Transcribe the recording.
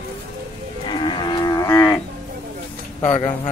Pahargram.